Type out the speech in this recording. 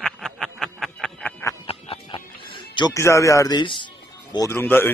Çok güzel bir yerdeyiz. Bodrum'da.